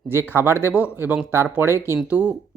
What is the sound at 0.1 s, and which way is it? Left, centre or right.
Speech, right.